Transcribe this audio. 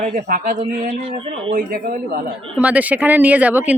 ফাঁকা জমি আছে না, ওই জায়গা হলে ভালো হয়। তোমাদের সেখানে নিয়ে যাব। কিন্তু।